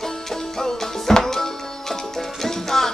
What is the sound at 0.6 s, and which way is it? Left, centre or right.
Music, centre.